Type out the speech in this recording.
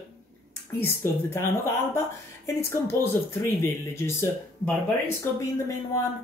east of the town of Alba, and it's composed of three villages, Barbaresco being the main one,